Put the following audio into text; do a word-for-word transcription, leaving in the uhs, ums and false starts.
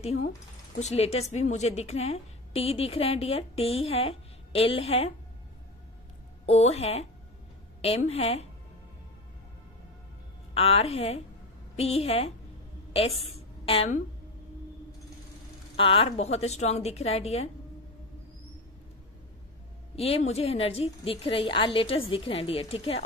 हूँ, कुछ लेटर्स भी मुझे दिख रहे हैं। टी दिख रहे हैं डियर, टी है, एल है, ओ है, एम है, आर है, पी है, S M R बहुत स्ट्रांग दिख रहा है डियर। ये मुझे एनर्जी दिख रही है, are letters दिख रहे हैं डियर, ठीक है।